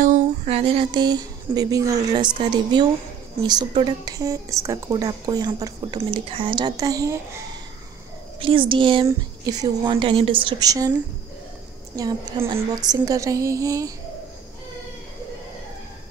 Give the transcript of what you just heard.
Hello, Radhe Radhe. Baby girl dress का review Meesho product है। इसका कोड आपको यहाँ पर फ़ोटो में दिखाया जाता है। Please DM if you want any description. यहाँ पर हम अनबॉक्सिंग कर रहे हैं।